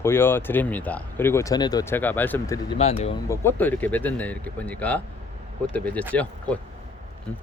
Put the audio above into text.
보여드립니다. 그리고 전에도 제가 말씀드리지만 이건 뭐 꽃도 이렇게 맺었네요. 이렇게 보니까 꽃도 맺었죠. 꽃.